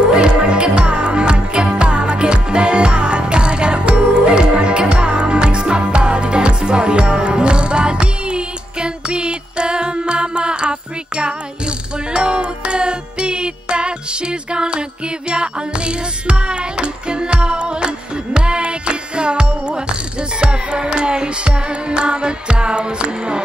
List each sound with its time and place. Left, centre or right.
0.0 s music: right